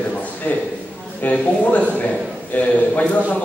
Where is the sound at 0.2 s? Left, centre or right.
Left.